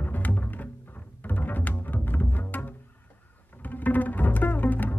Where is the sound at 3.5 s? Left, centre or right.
Left.